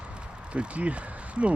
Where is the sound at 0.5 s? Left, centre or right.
Right.